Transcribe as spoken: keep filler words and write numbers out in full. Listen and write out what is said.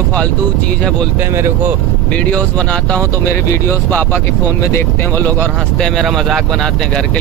फालतू चीज़ है बोलते हैं मेरे को। वीडियोस बनाता हूँ तो मेरे वीडियोस पापा के फ़ोन में देखते हैं वो लोग और हंसते हैं, मेरा मजाक बनाते हैं घर के।